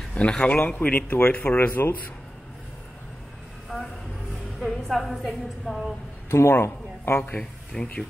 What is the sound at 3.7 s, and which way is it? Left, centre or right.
Vehicle, centre.